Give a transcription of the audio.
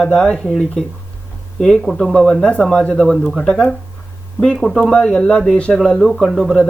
ಹೇಳಿಕೆ. ಎ, ಕುಟುಂಬವನ್ನು ಸಮಾಜದ ಒಂದು ಘಟಕ. ಬಿ, ಕುಟುಂಬ ಎಲ್ಲ ದೇಶಗಳಲ್ಲೂ ಕಂಡುಬರದ.